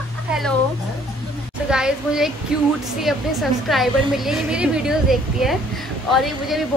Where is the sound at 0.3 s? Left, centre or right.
Centre.